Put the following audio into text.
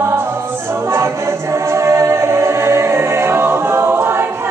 So like a day, although I